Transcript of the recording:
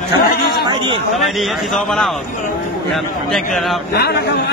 ສະບາຍດີ ສະບາຍດີ ສະບາຍດີ FC ສປປ ລາວ ครับ แจ้งเกิดแล้วครับ เอาละครับ